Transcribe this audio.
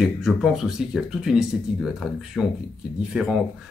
Je pense aussi qu'il y a toute une esthétique de la traduction qui est différente.